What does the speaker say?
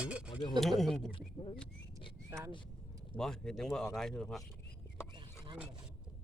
บ่เห็ดยังบ่ออกอะไรคือพ่อ ล้างหมด